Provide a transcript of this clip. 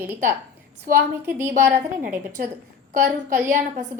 அளித்தார். சுவாமிக்கு தீபாராதனை நடைபெற்றது. கரூர் கல்யாண பசுபதி.